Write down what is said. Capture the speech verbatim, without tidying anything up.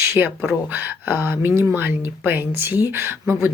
Ще про мінімальні пенсії ми будемо.